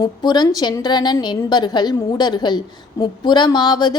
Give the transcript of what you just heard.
முப்புரஞ் சென்றனன் என்பர்கள் மூடர்கள். முப்புரமாவது.